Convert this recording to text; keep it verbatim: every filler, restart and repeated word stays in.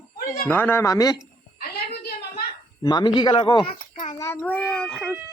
নহয় নহয়, মামী। মামী কি কালাৰ কওঁ?